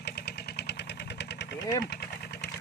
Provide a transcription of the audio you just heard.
เต็ม